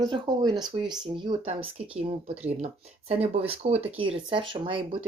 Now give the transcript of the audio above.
Розраховую на свою сім'ю, там скільки йому потрібно. Це не обов'язково такий рецепт, що має бути.